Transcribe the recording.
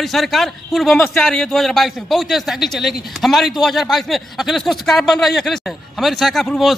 सरकार पूर्व बहुमत से आ रही है। 2022 में बहुत तेज साइकिल चलेगी हमारी। 2022 में अखिलेश को सरकार बन रही है। अखिलेश हमारी सरकार पूर्व।